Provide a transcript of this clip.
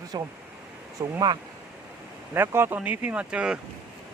ผู้ชม สูงมาก แล้วก็ตอนนี้พี่มาเจอ